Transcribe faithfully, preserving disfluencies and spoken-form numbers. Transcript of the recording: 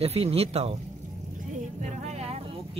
Es finita, oh. Sí, pero agarra.